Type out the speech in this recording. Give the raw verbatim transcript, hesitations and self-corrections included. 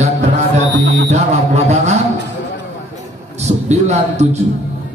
Dan berada di dalam lapangan sembilan tujuh.